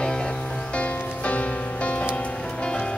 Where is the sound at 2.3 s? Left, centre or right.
Left.